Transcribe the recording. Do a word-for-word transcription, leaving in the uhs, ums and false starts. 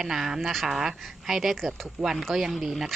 น้ำนะคะ ให้ได้เกือบทุกวันก็ยังดีนะคะ